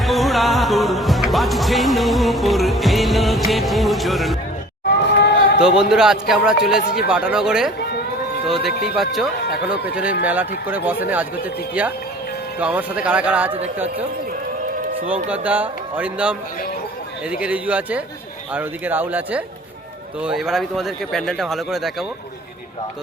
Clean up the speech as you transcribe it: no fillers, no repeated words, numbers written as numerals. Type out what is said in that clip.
বাজছে নূপুর, এলো যে পুজোর। তো বন্ধুরা, আজকে আমরা চলে এসেছি বাটানগরে। তো দেখতেই পাচ্ছ এখনও পেছনে মেলা ঠিক করে বসেনি, আজকে হচ্ছে তৃতীয়া। তো আমার সাথে কারা কারা আছে দেখতে পাচ্ছ, শুভঙ্কর দা, অরিন্দম, এদিকে রিজু আছে আর ওদিকে রাহুল আছে। তো এবার আমি তোমাদেরকে প্যান্ডেলটা ভালো করে দেখাবো। তো।